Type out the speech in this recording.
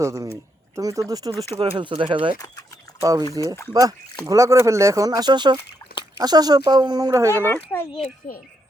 তুমি তুমি তো দুষ্টু দুষ্টু করে ফেলছো দেখা যায়, পাও ভিজিয়ে। বাহ, ঘোলা করে ফেললে এখন। আসো আসো আসো আসো, পাও নোংরা হয়ে গেল। হয়ে গেছে।